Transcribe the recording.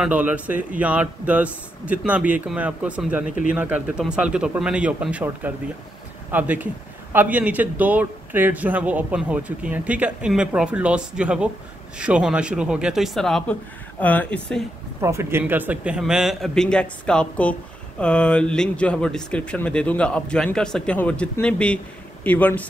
Dollar से या 8-10 जितना भी एक मैं आपको समझाने के लिए ना कर देता हूँ। मिसाल के तौर पर मैंने ये ओपन शॉर्ट कर दिया, आप देखिए अब ये नीचे दो ट्रेड जो है वो ओपन हो चुकी हैं, ठीक है। इनमें प्रॉफिट लॉस जो है वो शो होना शुरू हो गया। तो इस तरह आप इससे प्रॉफिट गेन कर सकते हैं। मैं BingX का आपको लिंक जो है वो डिस्क्रिप्शन में दे दूंगा, आप ज्वाइन कर सकते हैं। और जितने भी इवेंट्स